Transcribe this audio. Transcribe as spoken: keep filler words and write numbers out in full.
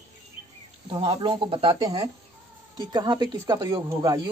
तो हम आप लोगों को बताते हैं कि कहाँ पे किसका प्रयोग होगा।